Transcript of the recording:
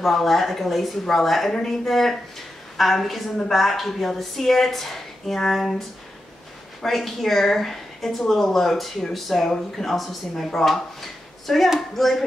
Bralette, like a lacy bralette underneath it, because in the back you'd be able to see it, and right here it's a little low too, so you can also see my bra. So yeah, really pretty.